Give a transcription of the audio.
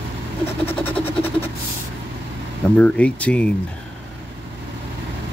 Number 18.